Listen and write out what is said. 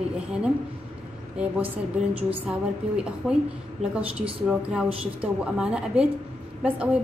ئەهێنم بۆ سەر برنج و ساوەر پێوەی ئەخۆی لەگەڵ شتی سورۆکرا و شفتە و ئەمانە ئەبێت. بەس ئەوەی.